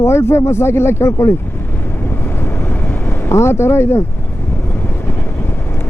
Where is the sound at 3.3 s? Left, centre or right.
Left.